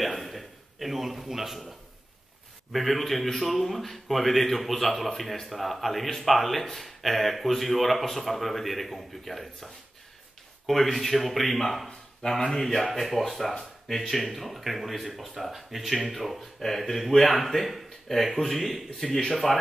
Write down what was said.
Ante e non una sola. Benvenuti nel mio showroom. Come vedete ho posato la finestra alle mie spalle, così ora posso farvela vedere con più chiarezza. Come vi dicevo prima, la maniglia è posta nel centro, la cremonese è posta nel centro delle due ante, così si riesce a fare